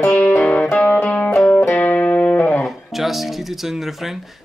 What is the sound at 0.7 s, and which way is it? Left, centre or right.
Music, left.